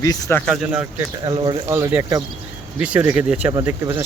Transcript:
বীজ রাখার জন্য অলরেডি একটা বীজও রেখে দিয়েছে, আপনারা দেখতে পাচ্ছেন।